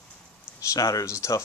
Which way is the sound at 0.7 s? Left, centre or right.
Left.